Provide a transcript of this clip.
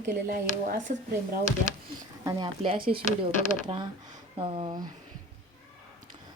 केलेलं आहे व असंच प्रेम राहू द्या आणि आपले असेच व्हिडिओ बघत राहा.